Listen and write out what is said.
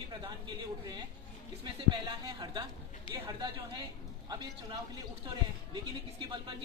प्रधान के लिए उठ रहे हैं। इसमें से पहला है हरदा। ये हरदा जो है अब ये चुनाव के लिए उठ तो रहे हैं, लेकिन ये किसके बल पर?